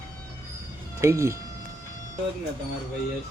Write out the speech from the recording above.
થઈ ગઈ. ને તમારે ભાઈ.